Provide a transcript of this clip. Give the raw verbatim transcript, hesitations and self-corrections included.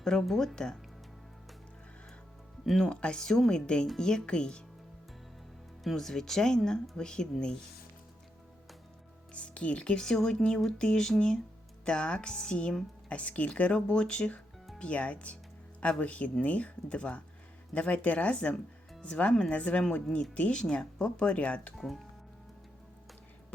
Робота. Ну, а сьомий день який? Ну, звичайно, вихідний. Скільки всього днів у тижні? Так, сім. А скільки робочих? П'ять. А вихідних два. Давайте разом з вами назвемо дні тижня по порядку.